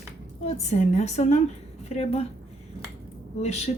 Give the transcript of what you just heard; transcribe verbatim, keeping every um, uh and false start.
Оце м'ясо нам треба лишити.